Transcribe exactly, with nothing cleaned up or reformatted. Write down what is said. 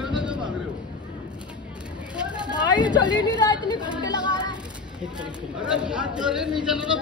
भाई चल ही नहीं रहा, इतने घंटे लगा रहा है। अरे भाग क्यों नहीं चल रहा?